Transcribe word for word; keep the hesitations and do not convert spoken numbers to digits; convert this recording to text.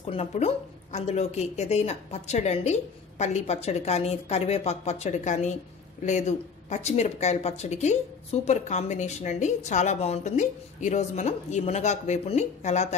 కున్నప్పుడు అందులోకి ఏదైనా పచ్చడి అండి, పల్లీ పచ్చడి కానీ, కరివేపాకు పచ్చడి కానీ, లేదు పచ్చిమిరపకాయల పచ్చడికి సూపర్ కాంబినేషన్ అండి, చాలా బాగుంటుంది. ఈరోజు మనం ఈ మునగాకు వేపుడిని ఎలా